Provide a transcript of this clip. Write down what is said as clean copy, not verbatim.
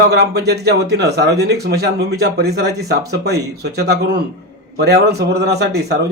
ग्रामपंचायतीच्या वतीनं सार्वजनिक स्मशानभूमीच्या परिसराची साफसफाई, स्वच्छता करून पर्यावरण संवर्धनासाठी सार्वजनिक.